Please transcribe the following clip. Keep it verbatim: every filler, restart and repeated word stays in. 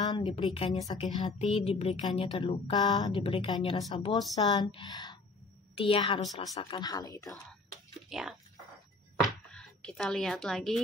Diberikannya sakit hati, diberikannya terluka, diberikannya rasa bosan. Dia harus rasakan hal itu. Ya. Kita lihat lagi.